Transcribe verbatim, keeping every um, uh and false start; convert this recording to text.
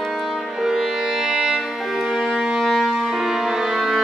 (no speech)